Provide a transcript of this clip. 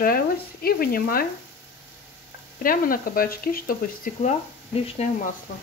Жарилось, и вынимаем прямо на кабачки, чтобы стекла лишнее масло.